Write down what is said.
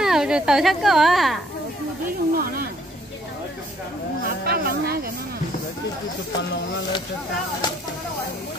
Rồi tàu chắc có à.